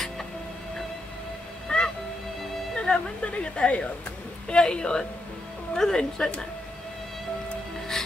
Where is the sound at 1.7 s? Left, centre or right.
Left.